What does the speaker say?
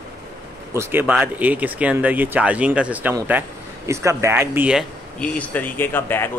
उसके बाद एक इसके अंदर ये चार्जिंग का सिस्टम होता है। इसका बैग भी है, ये इस तरीके का बैग।